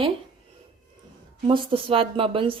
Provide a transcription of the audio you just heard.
મસ્ત સ્વાદમાં બનશે.